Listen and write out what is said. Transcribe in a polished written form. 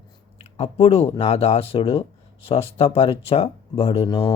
అప్పుడు నా దాసుడు స్వస్థపరచబడును.